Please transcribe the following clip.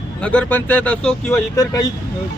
नगरपंचायत असो किंवा इतर काही.